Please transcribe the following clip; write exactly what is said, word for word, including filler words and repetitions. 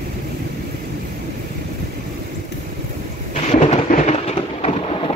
(no speech)